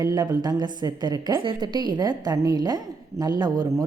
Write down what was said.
வெள்ளை தாங்க சேர்த்துருக்கேன். சேர்த்துட்டு இதை தண்ணியில் நல்லா ஒரு முறை.